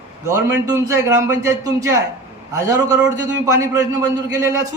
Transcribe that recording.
Government तुमचं आहे, ग्रामपंचायत तुमची आहे, हजारो करोडचे तुम्ही पाणी प्रश्न मंजूर केलेले आहेत.